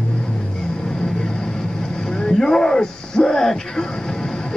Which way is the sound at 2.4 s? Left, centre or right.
Centre.